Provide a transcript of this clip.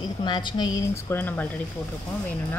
இதுக்கு மேட்சிங்காக இயரிங்ஸ் கூட நம்ம ஆல்ரெடி போட்டிருக்கோம். வேணும்னா.